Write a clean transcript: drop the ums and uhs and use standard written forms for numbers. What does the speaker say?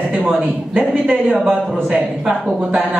Testimony. Let me tell you about Rosel. In fact, pupuntahan.